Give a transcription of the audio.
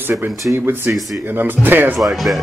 Sipping tea with CeCe, and I'm dance like that.